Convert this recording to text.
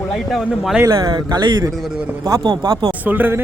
லைட்டாக வந்து மலையில கலையுது. பார்ப்போம் பார்ப்போம் சொல்றதுன்னு.